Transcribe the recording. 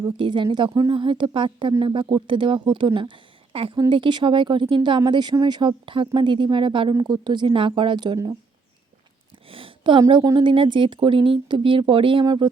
কী জানি, তখনও হয়তো পারতাম না বা করতে দেওয়া হতো না। এখন দেখি সবাই করে, কিন্তু আমাদের সময় সব ঠাকমা দিদিমারা বারণ করতো যে না করার জন্য। তো আমরাও কোনো দিন আর জেদ করিনি। তো বিয়ের পরেই আমার।